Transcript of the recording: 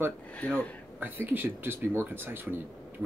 But, you know, I think you should just be more concise when you